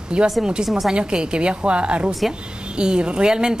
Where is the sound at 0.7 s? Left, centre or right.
Centre.